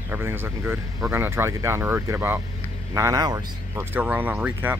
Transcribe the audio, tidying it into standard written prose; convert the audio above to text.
Everything's looking good. We're gonna try to get down the road, get about 9 hours. We're still running on recap.